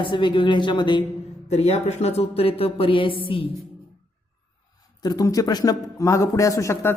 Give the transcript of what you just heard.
असं वेगवेगळ्या ह्याच्यामध्ये. तर या प्रश्नाचं उत्तर येतं पर्याय सी. तर तुमचे प्रश्न मागं पुढे असू शकतात.